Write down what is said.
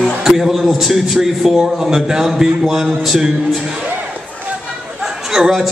Can we have a little 2, 3, 4 on the downbeat? 1, 2. All right.